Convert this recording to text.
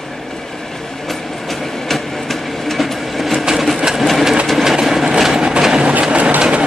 (no speech)